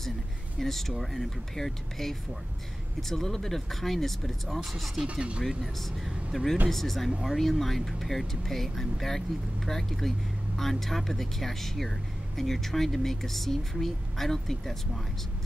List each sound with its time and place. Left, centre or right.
0.6 s speech: centre
5.1 s speech: right
5.5 s speech: centre
6.3 s speech: centre